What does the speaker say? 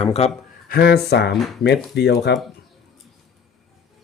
ครับ 53 เม็ดเดียวครับ